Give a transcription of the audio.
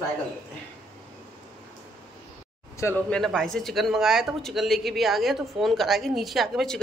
Fry कर लेते हैं। चलो मैंने भाई से चिकन मंगाया था, वो चिकन लेके भी आ गया, तो फ़ोन करा के नीचे आके मैं चिकन।